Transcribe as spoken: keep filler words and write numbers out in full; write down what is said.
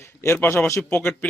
এর পাশাপাশি পকেট।